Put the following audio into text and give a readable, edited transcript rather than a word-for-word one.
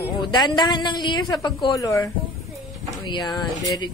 Oh, dahan-dahan lang, Leo, sa pag-color. Okay. Oh, yan. Very